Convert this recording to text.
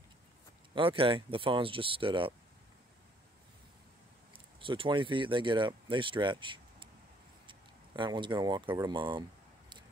Okay, the fawns just stood up. So 20 feet, they get up, they stretch. That one's going to walk over to mom.